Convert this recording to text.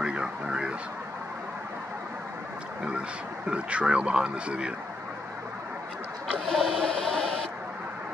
Where'd he go? There he is. Look at this. Look at the trail behind this idiot.